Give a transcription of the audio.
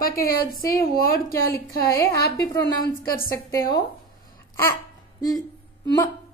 के हेल्प से वर्ड क्या लिखा है आप भी प्रोनाउंस कर सकते हो। A, L, M.